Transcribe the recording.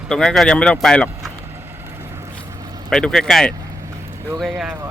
ตรงนั้นก็ยังไม่ต้องไปหรอก ไปดูใกล้ ดูใกล้ๆพอ